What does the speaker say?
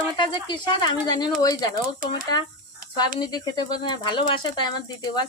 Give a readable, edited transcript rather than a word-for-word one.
Tomato যে কি স্বাদ আমি জানি না, ওই জানে। ও টমেটো সয়াবিন দিয়ে খেতে ভালোবাসে, তাই আমার দিতে বলছে।